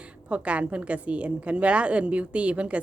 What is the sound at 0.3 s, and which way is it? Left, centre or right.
A woman's voice, right.